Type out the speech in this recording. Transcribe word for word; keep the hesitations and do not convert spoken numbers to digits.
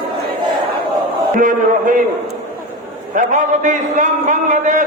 রহিম। হেফাজতে ইসলাম বাংলাদেশ।